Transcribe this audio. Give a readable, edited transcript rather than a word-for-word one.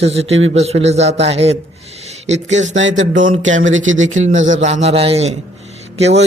CCTV बसविले जात आहेत. इतकेच नाही तर ड्रोन कॅमेऱ्याची देखील नजर राहणार आहे. केवळ.